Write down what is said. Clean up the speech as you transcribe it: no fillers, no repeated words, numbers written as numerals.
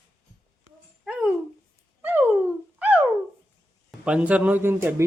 Puncture નહોતું ને ત્યાં.